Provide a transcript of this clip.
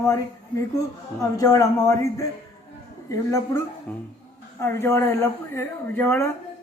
అమ్మవారి మీకు ఆ విజయవాడ అమ్మవారి ఎల్లప్పుడూ ఆ విజయవాడ ఎల్లప్పుడు విజయవాడ.